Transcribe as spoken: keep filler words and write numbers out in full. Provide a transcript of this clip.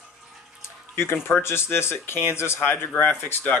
You can purchase this at kansas hydrographics dot